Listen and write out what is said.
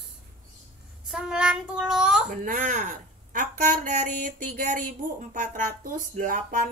90. Benar. Akar dari 3480.